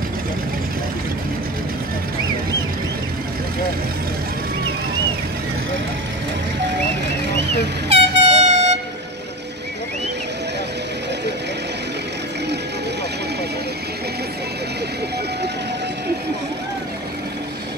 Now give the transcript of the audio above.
(no speech)